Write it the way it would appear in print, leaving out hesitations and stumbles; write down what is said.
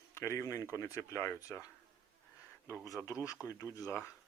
Рівненько, не цепляються. Друг за дружку йдуть за.